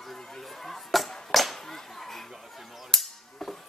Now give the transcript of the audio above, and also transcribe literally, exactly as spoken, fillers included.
De la cuisse, et puis tu veux vers la fémorale.